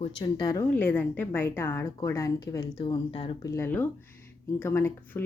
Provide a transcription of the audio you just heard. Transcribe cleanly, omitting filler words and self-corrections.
కూర్చుంటారు, లేదంటే బయట ఆడుకోవడానికి వెళ్తూ ఉంటారు పిల్లలు. ఇంకా మనకి ఫుల్.